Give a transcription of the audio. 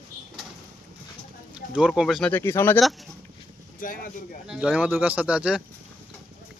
জোর কম্পিটিশন আছে। কি সাউন্ড আছে? জয় মা দুর্গার সাথে আছে।